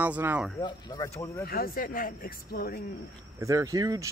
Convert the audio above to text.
Miles an hour. Yep. Remember I told you that? How's that not exploding? They're huge.